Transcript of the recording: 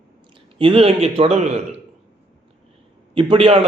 இது அங்கே தொடர்கிறது. இப்படியான.